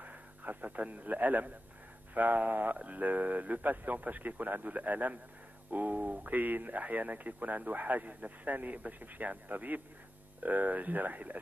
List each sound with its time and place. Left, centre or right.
0.0 s a man's voice: right